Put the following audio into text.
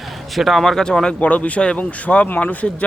সেটা আমার কাছে অনেক বড় বিষয় এবং সব মানুষের।